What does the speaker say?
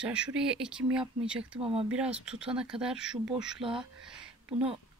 Şuraya ekim yapmayacaktım ama biraz tutana kadar şu boşluğa bunu.